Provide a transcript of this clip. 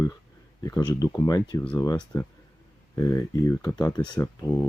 як кажуть, документів завести і кататися по.